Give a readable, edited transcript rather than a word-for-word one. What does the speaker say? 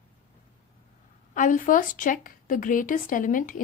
I will first check the greatest element